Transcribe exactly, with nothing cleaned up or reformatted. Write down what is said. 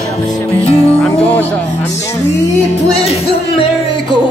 I'm going to. I'm going. Sleep with the miracle.